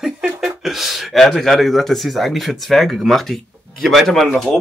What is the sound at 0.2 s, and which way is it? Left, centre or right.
Speech, centre.